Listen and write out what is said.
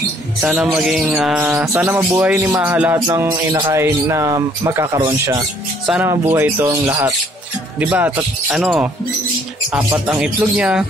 Sana mabuhay ni Maja lahat ng inakay na magkakaroon siya. Sana mabuhay itong lahat. 'Di ba? Apat ang itlog niya.